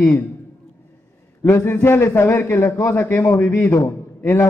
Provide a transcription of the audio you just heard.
Lo esencial es saber que las cosas que hemos vivido en la